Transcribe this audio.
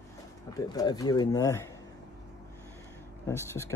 A bit better view in there. Let's just go.